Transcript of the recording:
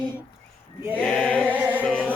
Biec.